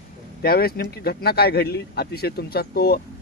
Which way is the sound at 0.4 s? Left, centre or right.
Left.